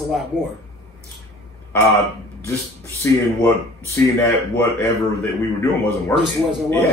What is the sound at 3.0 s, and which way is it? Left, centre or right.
Speech, centre.